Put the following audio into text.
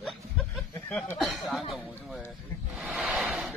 Cangkem musuhe.